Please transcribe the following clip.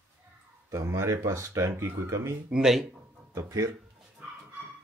तो हमारे पास टाइम की कोई कमी? नहीं। तो फिर?